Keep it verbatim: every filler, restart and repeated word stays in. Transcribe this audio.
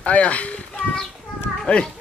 哎呀，哎。